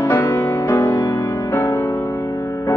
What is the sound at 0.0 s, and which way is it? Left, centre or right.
Music, left.